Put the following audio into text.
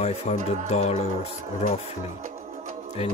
$500 roughly. And